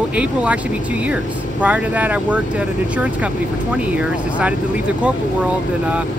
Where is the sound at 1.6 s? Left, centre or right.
Centre.